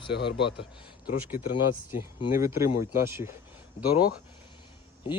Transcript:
Вся горбата. Трошки 13 не витримують наших дорог. І